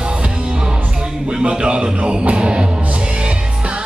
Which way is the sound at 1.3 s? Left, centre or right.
Right.